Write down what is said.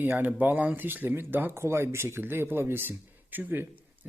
Yani bağlantı işlemi daha kolay bir şekilde yapılabilsin. Çünkü